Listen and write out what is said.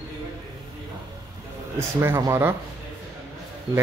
इसमें हमारा।